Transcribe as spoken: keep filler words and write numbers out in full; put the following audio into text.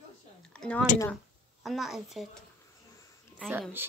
No, I'm not. I'm not infect. So I am.